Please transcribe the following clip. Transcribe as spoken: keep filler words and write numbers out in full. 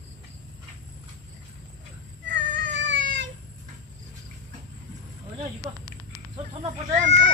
Ở nhà gì có? Thôi thôi nó có em.